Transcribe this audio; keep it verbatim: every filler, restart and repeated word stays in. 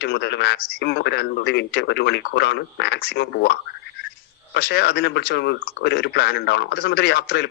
മുതൽ മാക്സിമം ഒരു അൻപത് മിനിറ്റ്, ഒരു മണിക്കൂറാണ് മാക്സിമം പോവുക. പക്ഷേ അതിനെ കുറിച്ച് ഒരു ഒരു പ്ലാൻ ഉണ്ടാവണം. അതേസമയത്ത് ഒരു യാത്രയിൽ.